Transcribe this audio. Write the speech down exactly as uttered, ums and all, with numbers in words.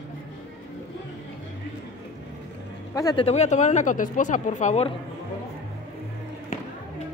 Pásate, te voy a tomar una con tu esposa, por favor.